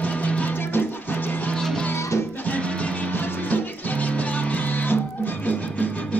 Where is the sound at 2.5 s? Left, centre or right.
Left.